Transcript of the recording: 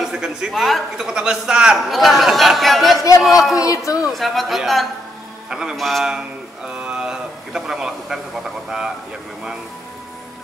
Second City, What? Itu kota besar. Kota besar, Dia mengakui itu. Sahabat Otan. Karena memang kita pernah melakukan ke kota-kota yang memang.